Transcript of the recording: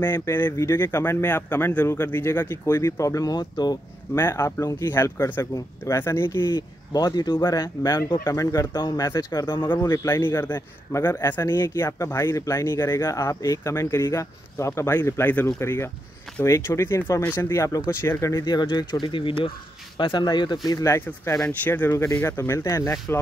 में पहले वीडियो के कमेंट में आप कमेंट ज़रूर कर दीजिएगा कि कोई भी प्रॉब्लम हो तो मैं आप लोगों की हेल्प कर सकूं। तो ऐसा नहीं है कि बहुत यूट्यूबर हैं, मैं उनको कमेंट करता हूं, मैसेज करता हूं, मगर वो रिप्लाई नहीं करते हैं। मगर ऐसा नहीं है कि आपका भाई रिप्लाई नहीं करेगा, आप एक कमेंट करिएगा तो आपका भाई रिप्लाई ज़रूर करेगा। तो एक छोटी सी इन्फॉर्मेशन थी आप लोग को शेयर करनी थी। अगर जो एक छोटी सी वीडियो पसंद आई हो तो please like, subscribe and share ज़रूर करिएगा। तो मिलते हैं नेक्स्ट व्लॉग।